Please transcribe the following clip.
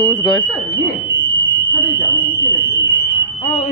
Who's good? 他在讲的，你这个是。 Oh.